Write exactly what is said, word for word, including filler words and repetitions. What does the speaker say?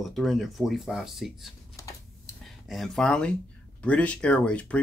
Of three hundred forty-five seats. And finally, British Airways.